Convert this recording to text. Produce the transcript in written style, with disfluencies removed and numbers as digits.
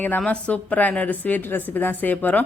நம்ம சூப்பரான ஒரு ஸ்வீட் ரெசிபி தான் செய்ய போகிறோம்.